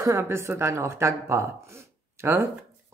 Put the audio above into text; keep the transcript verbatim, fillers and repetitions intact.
Da bist du dann auch dankbar. Ja?